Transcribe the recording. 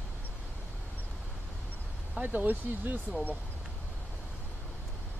帰って美味しいジュース飲もう。